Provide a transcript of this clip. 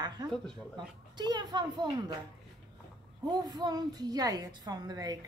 Dat is wel leuk. Wat die ervan vonden. Hoe vond jij het van de week?